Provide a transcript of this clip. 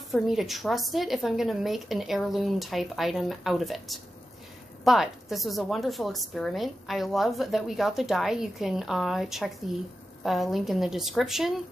For me to trust it if I'm going to make an heirloom type item out of it. But this was a wonderful experiment. I love that we got the die. You can check the link in the description.